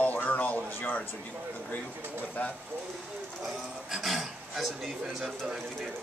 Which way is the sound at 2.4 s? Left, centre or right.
Left.